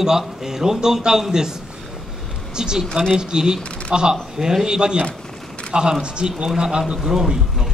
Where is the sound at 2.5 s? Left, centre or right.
Right.